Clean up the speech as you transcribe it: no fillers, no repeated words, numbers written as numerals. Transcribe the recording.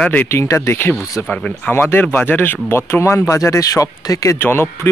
রেটিংটা দেখে বুঝতে পারবেন। আমাদের বাজারে, বর্তমান বাজারে সব থেকে জনপ্রিয়।